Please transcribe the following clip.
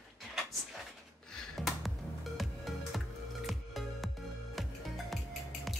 Down sniffing.